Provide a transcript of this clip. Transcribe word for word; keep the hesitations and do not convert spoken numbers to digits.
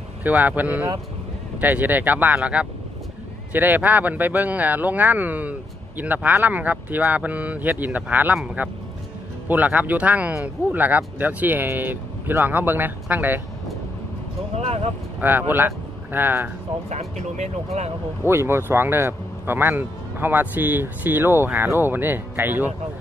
คือว่าเพิ่น ใจสิได้กลับบ้านแล้วครับ สิได้พาเพิ่นไปเบิ่งอ่าโรงงาน อินทผลัมครับ ที่ว่าเพิ่นเฮ็ดอินทผลัมครับ พูดล่ะครับอยู่ทางพูดล่ะครับเดี๋ยวชี้ให้พี่น้องเขาเบิ่งนะทางใด ลงข้างล่างครับ เออพูดละอ่า สองสามกิโลเมตรลงข้างล่างครับผม อุ้ยบ่สองเด้อประมาณเฮาว่าสี่สี่โลห้าโลพุ่นนี่ไกลอยู่ ครับ.